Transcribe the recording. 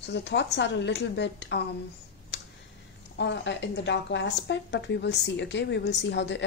So the thoughts are a little bit in the darker aspect, but we will see. Okay, we will see how the